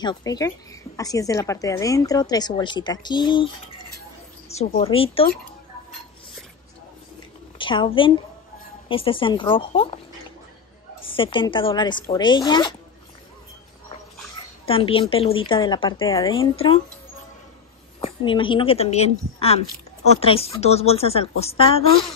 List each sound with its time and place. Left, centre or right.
0.0 s a woman's voice: centre
4.6 s a woman's voice: left
7.5 s a woman's voice: centre
11.1 s a woman's voice: centre
14.7 s a woman's voice: centre
18.0 s a woman's voice: centre